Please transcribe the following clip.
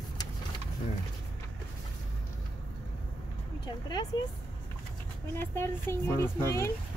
Muchas gracias. Buenas tardes, señor Ismael.